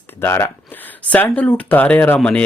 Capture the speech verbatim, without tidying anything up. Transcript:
ಇದ್ದಾರೆ. ಸ್ಯಾಂಡಲ್ವುಡ್ ತಾರೆಯರ ಮನೆ.